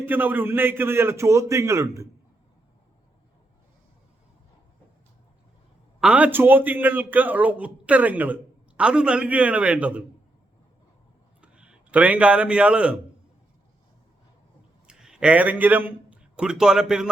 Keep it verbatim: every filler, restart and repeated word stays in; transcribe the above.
അവർ ഉന്നയിക്കുന്ന ചില ചോദ്യങ്ങളുണ്ട്. ആ ചോദ്യങ്ങൾക്ക് ഉള്ള ഉത്തരങ്ങൾ അത് നൽകുകയാണ് വേണ്ടത്. ഇത്രയും കാലം ഇയാള് ഏതെങ്കിലും കുരുത്തോല പെരുന്നാൾ.